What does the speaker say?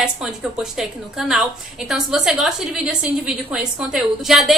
Responde que eu postei aqui no canal. Então, se você gosta de vídeo assim, de vídeo com esse conteúdo, já